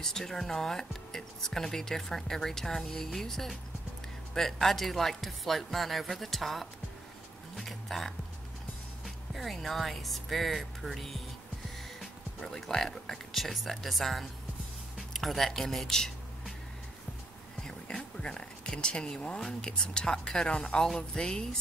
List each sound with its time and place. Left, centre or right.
0.0 s speech: centre
15.0 s music: centre
17.6 s a sound: centre
19.4 s speech: centre